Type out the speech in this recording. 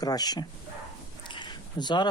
Краще. Зараз.